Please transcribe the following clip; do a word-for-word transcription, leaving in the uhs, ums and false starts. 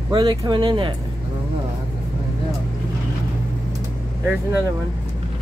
Where are they coming in at? I don't know. I have to find out. There's another one.